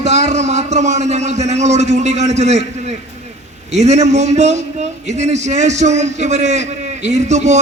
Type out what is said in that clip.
ഉദാഹരണം മാത്രമാണ് ഞങ്ങൾ ജനങ്ങളോട് ചൂണ്ടിക്കാണിച്ചത്. ഇതിനു മുമ്പും ഇതിനു ശേഷവും ഇവര് ഇതുപോലെ.